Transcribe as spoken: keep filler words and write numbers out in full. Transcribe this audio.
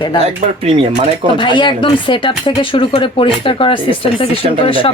একবার প্রিমিয়াম, মানে কোনো ভাইয়া একদম সেটআপ থেকে শুরু করে পরিষ্কার করার সিস্টেম থেকে শুরু করে সব।